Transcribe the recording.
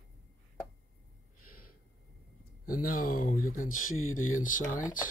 And now you can see the inside.